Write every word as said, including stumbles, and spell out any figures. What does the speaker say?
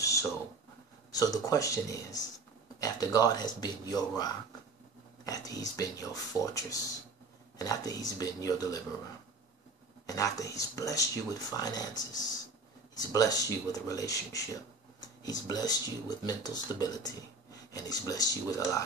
Soul. So the question is, after God has been your rock, after he's been your fortress, and after he's been your deliverer, and after he's blessed you with finances, he's blessed you with a relationship, he's blessed you with mental stability, and he's blessed you with a lot.